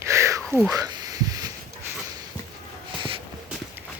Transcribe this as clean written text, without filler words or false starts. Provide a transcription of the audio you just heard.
Фух.